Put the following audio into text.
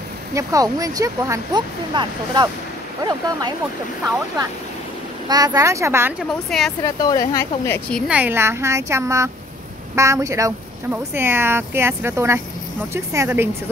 Nhập khẩu nguyên chiếc của Hàn Quốc, phiên bản số tự động với động cơ máy 1.6 các bạn. Và giá đang chào bán cho mẫu xe Cerato đời 2009 này là 230 triệu đồng cho mẫu xe Kia Cerato này, một chiếc xe gia đình sử dụng.